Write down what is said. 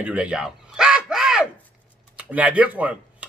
Do that, y'all. Now this one,